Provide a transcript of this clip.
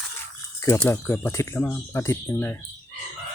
เกือบแล้ว เกือบอาทิตย์แล้วมั้ง อาทิตย์หนึ่งได้